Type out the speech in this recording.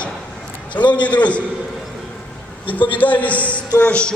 Шановні друзі, відповідальність того, що